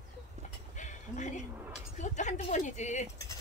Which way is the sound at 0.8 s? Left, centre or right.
Left.